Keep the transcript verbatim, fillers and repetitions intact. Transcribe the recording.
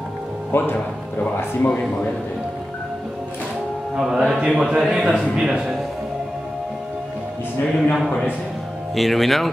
Otra, pero así moviendo. No, para darle tiempo, está, tiene que estar sin pilas ya. ¿Y si no iluminamos con ese? Iluminaron.